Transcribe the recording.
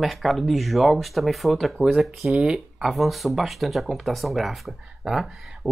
Mercado de jogos também foi outra coisa que avançou bastante a computação gráfica, tá?